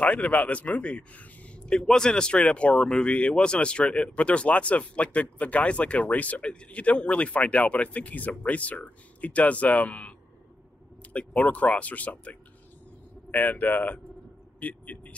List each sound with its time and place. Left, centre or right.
0.0 s a man's voice: left
11.1 s a man's voice: centre